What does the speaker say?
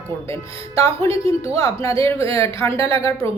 করবেন, তাহলে কিন্তু আপনাদের ঠান্ডা লাগার।